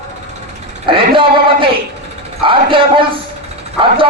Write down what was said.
రెండవ బహుమతి RK bulls.